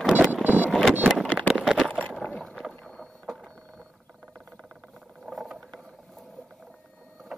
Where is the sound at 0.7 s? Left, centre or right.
Centre.